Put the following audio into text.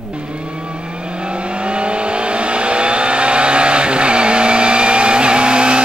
(no speech)